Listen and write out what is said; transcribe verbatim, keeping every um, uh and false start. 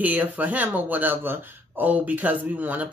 Here for him or whatever. Oh, because we want to.